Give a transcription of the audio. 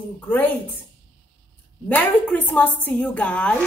Great. Merry Christmas to you guys.